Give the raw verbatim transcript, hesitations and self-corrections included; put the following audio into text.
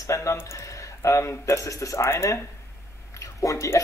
Bändern. Ähm, das ist das eine. Und die